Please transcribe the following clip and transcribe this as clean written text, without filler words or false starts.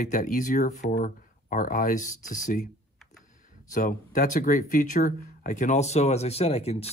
Make that easier for our eyes to see. So that's a great feature. I can also, as I said, I can